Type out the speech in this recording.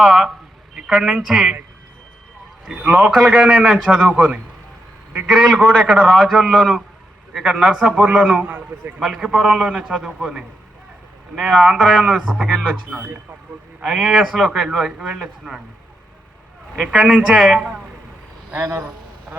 ఇక్కడి నుంచి లోకల్గానే నేను చదువుకొని డిగ్రీలు కూడా ఇక్కడ రాజోల్లోను, ఇక్కడ నర్సాపూర్లోను, మలికిపురంలోనే చదువుకొని నేను ఆంధ్ర యూనివర్సిటీకి వెళ్ళి వచ్చినవాడిని, ఐఏఎస్లోకి వెళ్ళి వచ్చినవాడిని. ఇక్కడి నుంచే నేను.